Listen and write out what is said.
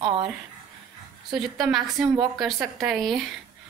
और सो जितना maximum walk कर सकता है ये।